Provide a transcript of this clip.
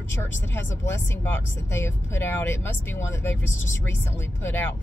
Church that has a blessing box that they have put out. It must be one that they've just recently put out.